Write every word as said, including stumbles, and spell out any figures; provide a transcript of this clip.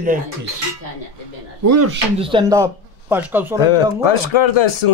Biz. Buyur şimdi sen daha başka soracağın Evet. Kaç var mı? kardeşsin?